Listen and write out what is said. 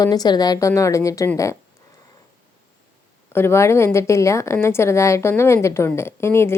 ഒന്ന് ചെറുതായിട്ടൊന്ന് ഉടഞ്ഞിട്ടുണ്ട്. ഒരുപാട് വെന്തിട്ടില്ല, എന്നാൽ ചെറുതായിട്ടൊന്ന് വെന്തിട്ടുണ്ട്. ഇനി.